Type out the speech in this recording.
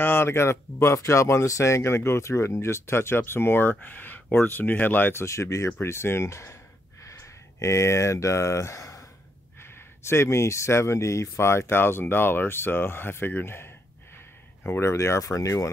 Out. I got a buff job on this thing. Gonna go through it and just touch up some more. Ordered some new headlights, so should be here pretty soon. And saved me $75,000. So I figured, or whatever they are for a new one.